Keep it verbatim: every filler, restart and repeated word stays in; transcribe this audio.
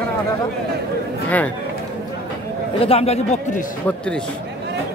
হ্যাঁ, এটা দাম যাচ্ছে বত্রিশ। বত্রিশ।